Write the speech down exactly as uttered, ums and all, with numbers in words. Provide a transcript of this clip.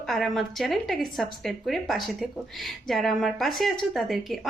আর আমার চ্যানেলটাকে সাবস্ক্রাইব করে পাশে থেকো। যারা আমার পাশে আছো তাদেরকে।